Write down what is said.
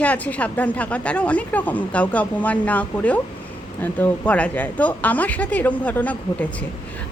আছে সাবধান থাকা, তারা অনেক রকম কাউকে অপমান না করেও তো করা যায়। তো আমার সাথে এরকম ঘটনা ঘটেছে।